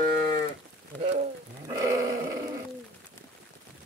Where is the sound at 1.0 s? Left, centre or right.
Right.